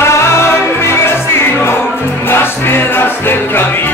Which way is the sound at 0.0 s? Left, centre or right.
Left.